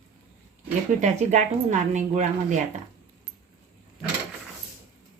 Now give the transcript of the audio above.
या पिठाची गाठ होणार नाही गुळामध्ये आता.